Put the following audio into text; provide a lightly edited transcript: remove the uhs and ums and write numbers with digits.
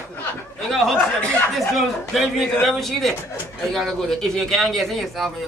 You got hook she up. This girl drive you to wherever she there. You gotta go there. If you can't get in, you stop.